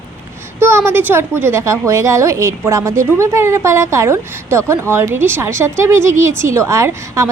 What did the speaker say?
তো আমাদের ছট পুজো দেখা হয়ে গেল। এরপর আমাদের রুমে ফেরার পালা, কারণ তখন অলরেডি 7:30 বেজে গিয়েছিল। আর